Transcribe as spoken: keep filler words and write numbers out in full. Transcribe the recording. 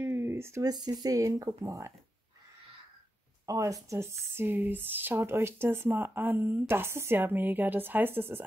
Süß, du wirst sie sehen. Guck mal. Oh, ist das süß. Schaut euch das mal an. Das ist ja mega. Das heißt, es ist